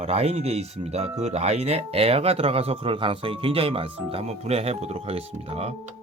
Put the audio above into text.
라인이 되어 있습니다. 그 라인에 에어가 들어가서 그럴 가능성이 굉장히 많습니다. 한번 분해해 보도록 하겠습니다.